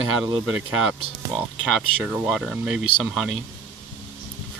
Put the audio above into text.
I had a little bit of capped sugar water and maybe some honey.